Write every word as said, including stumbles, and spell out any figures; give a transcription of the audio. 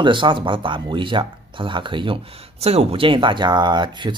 用点砂纸把它打磨一下，它是还可以用。这个我不建议大家去。